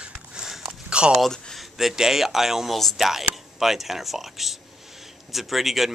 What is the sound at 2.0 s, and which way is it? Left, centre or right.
Speech, centre.